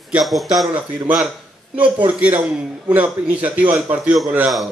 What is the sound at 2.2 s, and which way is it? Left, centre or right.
Speech, centre.